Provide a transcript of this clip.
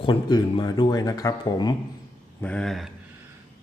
คนอื่นมาด้วยนะครับผม มา